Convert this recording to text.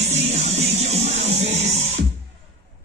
See how big your mouth is.